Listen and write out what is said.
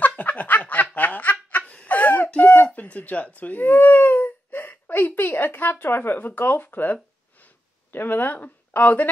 What did happen to Jack Tweed? He beat a cab driver at a golf club. Do you remember that? Oh, the